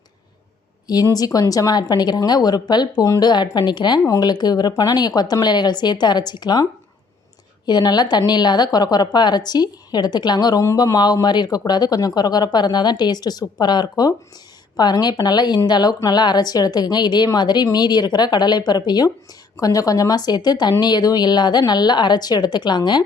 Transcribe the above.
இஞ்சி கொஞ்சமாக ஆட் பண்ணிக்கிறேங்க. ஒரு பல் பூண்டு ஆட் பண்ணிக்கிறேன். உங்களுக்கு விருப்பம்னா நீங்கள் கொத்தமல்லி இலைகள் சேர்த்து அரைச்சிக்கலாம். இதை நல்லா தண்ணி இல்லாத கொர கொரப்பாக அரைச்சி எடுத்துக்கலாங்க. ரொம்ப மாவு மாதிரி இருக்கக்கூடாது, கொஞ்சம் கொர கொரப்பாக இருந்தால் தான் டேஸ்ட்டு சூப்பராக இருக்கும். பாருங்கள், இப்போ நல்லா இந்த அளவுக்கு நல்லா அரைச்சி எடுத்துக்கோங்க. இதே மாதிரி மீதி இருக்கிற கடலை பருப்பையும் கொஞ்சம் கொஞ்சமாக சேர்த்து தண்ணி எதுவும் இல்லாத நல்லா அரைச்சி எடுத்துக்கலாங்க.